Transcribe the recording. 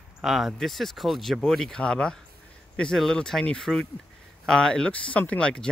This is called Jaboticaba. This is a little tiny fruit. It looks something like